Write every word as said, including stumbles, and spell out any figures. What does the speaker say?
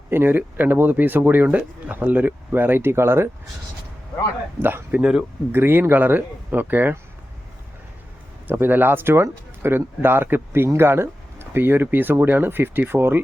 ഇനി ഒരു രണ്ട് മൂന്ന് പീസും കൂടിയുണ്ട്. നല്ലൊരു വെറൈറ്റി കളറ്. ഇതാ പിന്നെ ഒരു green colour. Okay, അപ്പോൾ ഇത് ലാസ്റ്റ് വൺ ഒരു ഡാർക്ക് പിങ്ക് ആണ്. അപ്പോൾ ഈ ഒരു പീസും കൂടിയാണ് ഫിഫ്റ്റി ഫോറിൽ.